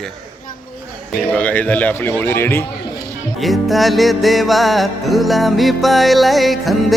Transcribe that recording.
हे बघा, हे झाले आपली होळी रेडी. येताले देवा तुला मी पाहिलाय खंदे.